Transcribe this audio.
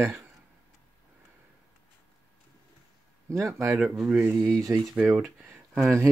Yeah, they look really easy to build. And